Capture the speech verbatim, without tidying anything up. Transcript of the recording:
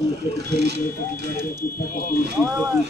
Secretary.